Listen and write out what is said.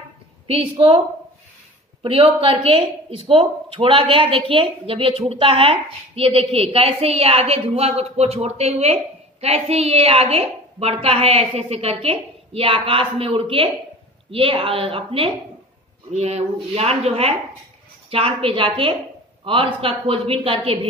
फिर इसको प्रयोग करके इसको छोड़ा गया। देखिए जब ये छूटता है तो ये देखिए कैसे ये आगे धुआं को छोड़ते हुए कैसे ये आगे बढ़ता है, ऐसे ऐसे करके ये आकाश में उड़ के ये अपने यान जो है चांद पे जाके और इसका खोजबीन करके।